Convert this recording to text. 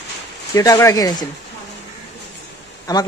তিৰোতাগৰাকী আনিছিল। আমাক।